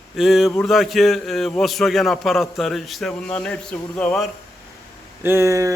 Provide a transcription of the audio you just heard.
Buradaki Volkswagen aparatları, işte bunların hepsi burada var.